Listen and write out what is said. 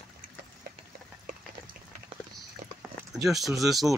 Just as this little